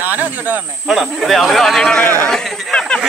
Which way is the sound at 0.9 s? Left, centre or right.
Centre.